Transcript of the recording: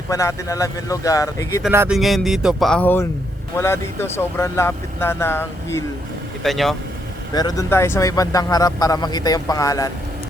Pa natin alam yung lugar. Eh, kita natin ngayon dito, paahon. Mula dito, sobrang lapit na ng hill. Kita nyo? Pero doon tayo sa may bandang harap para makita yung pangalan.